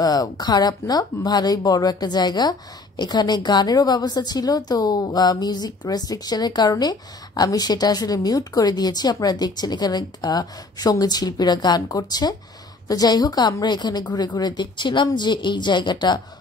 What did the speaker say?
খারাপ না, ভালোই বড় একটা জায়গা। এখানে গানেরও ব্যবস্থা ছিল, তো মিউজিক রেস্ট্রিকশনের কারণে আমি সেটা আসলে মিউট করে দিয়েছি। আপনারা দেখছেন এখানে সঙ্গীত শিল্পীরা গান করছে। তো যাই হোক, আমরা এখানে ঘুরে ঘুরে দেখছিলাম যে এই জায়গাটা।